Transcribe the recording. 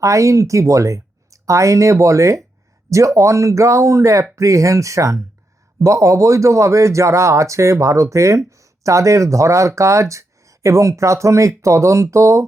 আইন কি বলে? আইনে বলে যে অনগ্রাউন্ড অ্যাপ্রিহেনশন বা অবৈধভাবে যারা আছে ভারতে তাদের ধরার কাজ এবং প্রাথমিক তদন্ত।